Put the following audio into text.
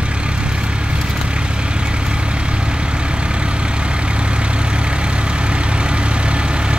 (no speech)